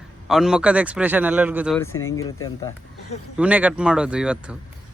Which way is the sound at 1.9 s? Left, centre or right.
Left.